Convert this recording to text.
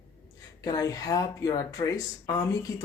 Can I have your address? আমি কি